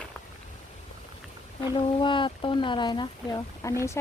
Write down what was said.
ไม่รู้ว่าต้นอะไรนะ เดี๋ยว อันนี้ใช่